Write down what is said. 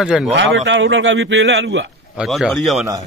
5 star hotel का भी fail है हलवा। अच्छा। बहुत बढ़िया बना है।